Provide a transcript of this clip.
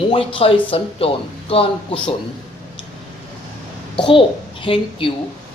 มวยไทยสัญจรการกุศล โคกเฮงจิ๋ว